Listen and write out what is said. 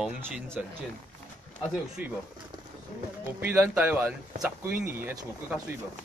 重新整建，啊，这有媠无？有比咱台湾十几年的厝阁较媠无？